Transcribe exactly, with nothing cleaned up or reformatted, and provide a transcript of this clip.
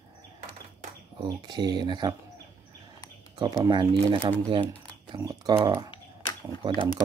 โอเคนะครับ ก็ประมาณนี้นะครับเพื่อนทั้งหมดก็ ของพ่อดำก็